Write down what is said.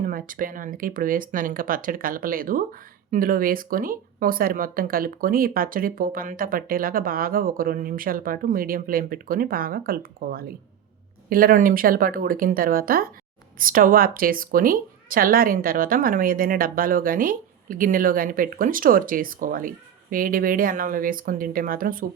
మర్చిపోయాను, అందుకే ఇప్పుడు వేస్తున్నాను, ఇంకా పచ్చడి కలపలేదు. ఇందులో వేసుకొని ఒకసారి మొత్తం కలుపుకొని ఈ పచ్చడి పోపు అంతా పట్టేలాగా బాగా ఒక 2 నిమిషాల పాటు మీడియం ఫ్లేమ్ పెట్టుకొని బాగా కలుపుకోవాలి. ఇలా 2 నిమిషాల పాటు ఉడికిన తర్వాత స్టవ్ ఆఫ్ చేసుకొని చల్లారిన తర్వాత మనం ఏదైనా డబ్బాలో కానీ గిన్నెలో కానీ పెట్టుకొని స్టోర్ చేసుకోవాలి. వేడి వేడి అన్నంలో వేసుకొని తింటే మాత్రం.